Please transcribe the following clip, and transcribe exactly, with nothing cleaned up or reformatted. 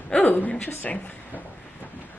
Oh, interesting.